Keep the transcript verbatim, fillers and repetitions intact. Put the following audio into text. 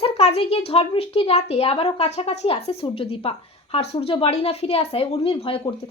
কাজে গিয়ে ঝড় বৃষ্টির রাতে আবারও কাছাকাছি আসে সূর্যদীপা। আর সূর্য বাড়ি না ফিরে আসায় উর্মির ভয় করতে।